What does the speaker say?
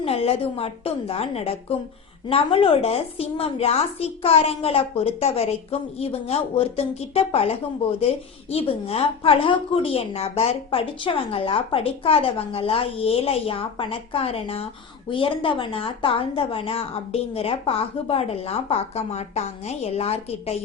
நல்லது மட்டும்தான் நடக்கும். நம்மளோட சிம்மம் ராசிக்காரங்களை பொறுத்த வரைக்கும் இவங்க ஒருத்தங்கிட்ட பழகும்போது இவங்க பழகக்கூடிய நபர் படித்தவங்களா படிக்காதவங்களா, ஏழையா பணக்காரனா, உயர்ந்தவனா தாழ்ந்தவனா அப்படிங்கிற பாகுபாடெல்லாம் பார்க்க மாட்டாங்க. எல்லார்கிட்டையும்.